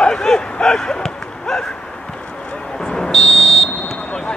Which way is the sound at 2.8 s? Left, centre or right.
Centre.